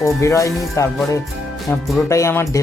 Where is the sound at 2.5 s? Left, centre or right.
Left.